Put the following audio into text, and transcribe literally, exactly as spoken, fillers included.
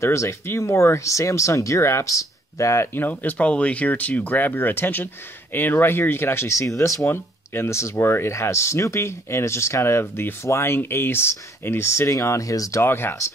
There is a few more Samsung Gear apps that, you know, is probably here to grab your attention. And right here you can actually see this one, and this is where it has Snoopy, and it's just kind of the flying ace, and he's sitting on his doghouse.